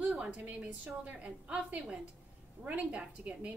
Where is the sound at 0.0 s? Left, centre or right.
Centre.